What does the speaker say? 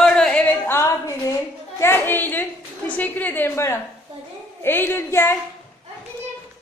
Doğru, evet, aferin. Gel Eylül. Teşekkür ederim Baran. Eylül gel.